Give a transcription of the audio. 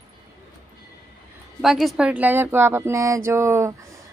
बाकी इस फर्टिलाइज़र को आप अपने जो